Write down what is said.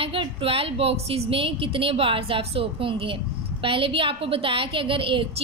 कि 12 बॉक्सेस में कितने bars of soap होंगे। पहले भी आपको बताया कि अगर एक